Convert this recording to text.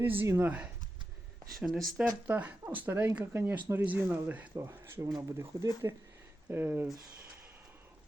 Резина ще не стерта. Ну, старенька, звісно, резина, але то, що вона буде ходити.